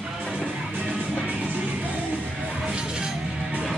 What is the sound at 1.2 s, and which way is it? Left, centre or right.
Music, right.